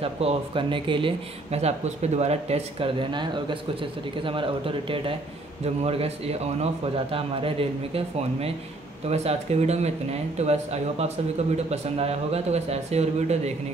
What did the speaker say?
आपको ऑफ करने के लिए गैस आपको उस पर दोबारा टच कर देना है। और गैस कुछ इस तरीके से हमारा ऑटो रोटेट है जो मोड गैस ये ऑन ऑफ हो जाता है हमारे रियलमी के फ़ोन में। तो बस आज के वीडियो में इतने हैं। तो बस I hope आप सभी को वीडियो पसंद आया होगा। तो बस ऐसे और वीडियो देखने।